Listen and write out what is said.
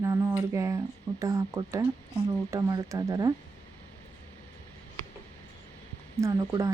ನಾನು ಅವ್ರಿಗೆ ಊಟ ಹಾಕ್ಕೊಟ್ಟೆ, ಅವರು ಊಟ ಮಾಡ್ತಾ ಇದ್ದಾರೆ. ನಾನು ಕೂಡ.